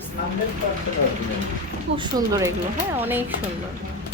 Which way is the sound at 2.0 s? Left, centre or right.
Centre.